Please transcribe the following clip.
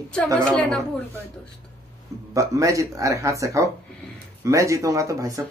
चम्मच लेना भूल गए दोस्त। मैं जीत, अरे हाथ से खाओ। मैं जीतूंगा तो भाई साहब।